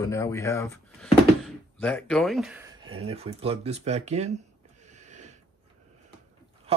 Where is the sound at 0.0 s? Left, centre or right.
Centre; by 4.4 s right.